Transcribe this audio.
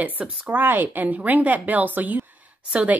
Subscribe and ring that bell so that